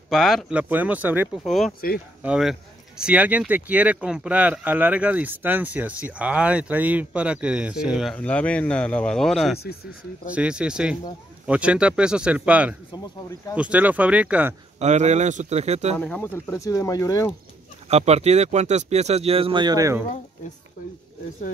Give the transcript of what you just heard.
Par, ¿la podemos abrir, por favor? Sí. A ver, si alguien te quiere comprar a larga distancia, si, ay, trae para que se lave en la lavadora. Sí. 80 pesos el par. Somos fabricantes. ¿Usted lo fabrica? A ver, regalen su tarjeta. Manejamos el precio de mayoreo. ¿A partir de cuántas piezas ya es mayoreo? Es